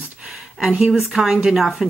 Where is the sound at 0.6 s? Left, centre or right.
Right; by 1.9 s centre.